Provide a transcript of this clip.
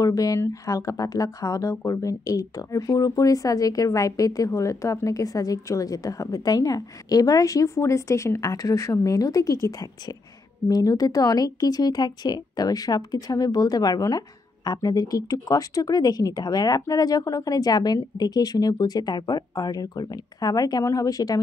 করবেন, হালকা পাতলা খাওয়া দাওয়া করবেন, এই তো। আর পুরোপুরি সাজেকের ভাইব পেতে হলে তো আপনাকে সাজেক চলে যেতে হবে, তাই না? এবার আসি ফুড স্টেশন 1800 মেনুতে কি কি থাকছে। মেনুতে তো অনেক কিছুই থাকছে, তবে সব কিছু আমি বলতে পারবো না, আপনাদেরকে একটু কষ্ট করে দেখে নিতে হবে। আর আপনারা যখন ওখানে যাবেন দেখে শুনে বুঝে তারপর অর্ডার করবেন। খাবার কেমন হবে সেটা আমি